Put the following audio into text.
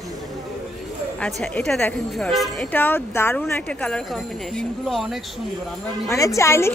আচ্ছা, এটা দেখেন ভিউয়ার্স, এটাও দারুণ একটা কালার কম্বিনেশন। প্রিন্টগুলো অনেক সুন্দর, আমরা মানে চাইলে।